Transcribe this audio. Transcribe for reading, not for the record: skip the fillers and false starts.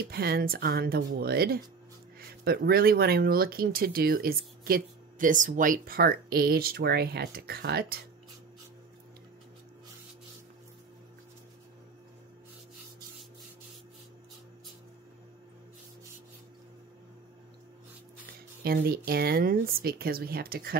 Depends on the wood, but really what I'm looking to do is get this white part aged where I had to cut. And the ends, because we have to cut.